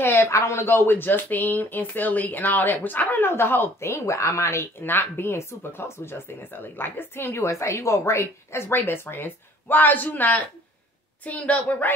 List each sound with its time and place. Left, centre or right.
0.0 s a woman's voice: left